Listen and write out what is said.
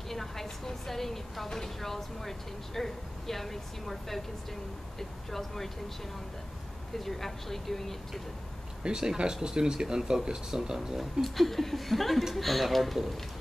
In a high school setting, it probably draws more attention, or yeah, it makes you more focused and it draws more attention on the, because you're actually doing it to the. Are you saying high school students get unfocused sometimes, Lauren? I find that hard to believe.